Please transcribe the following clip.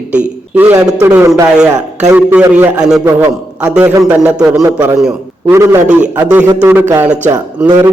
ഈ അടുത്തിടെയുണ്ടായ കയ്പേറിയ അനുഭവം അദ്ദേഹം തന്നെ തുറന്നു പറഞ്ഞു. ഒരു നടി അദ്ദേഹത്തോട് കാണിച്ച.